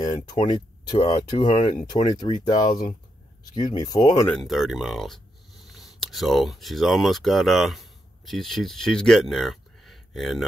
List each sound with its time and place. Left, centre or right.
0.0 s speech: centre
4.4 s speech: centre